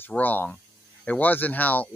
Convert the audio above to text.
wrong. It wasn't how